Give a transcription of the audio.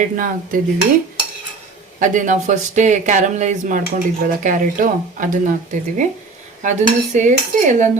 ಹಾಕ್ತಿದ್ದೀವಿ. ಅದೇ ನಾವು ಫಸ್ಟೇ ಕ್ಯಾರಮಲೈಸ್ ಮಾಡ್ಕೊಂಡಿದ್ವಲ್ಲ ಕ್ಯಾರೆಟು, ಅದನ್ನು ಹಾಕ್ತಿದ್ದೀವಿ. ಅದನ್ನು ಸೇರಿಸಿ ಎಲ್ಲನೂ.